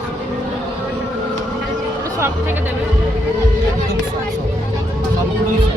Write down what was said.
সব থেকে দেবে। একদম সব সবগুলোই।